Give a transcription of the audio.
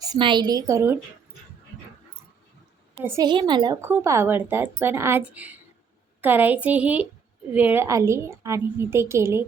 Smiley करून. तसेही मला खूप आवडतात, पण आज करायचीही वेळ आली आणि मी ते केले.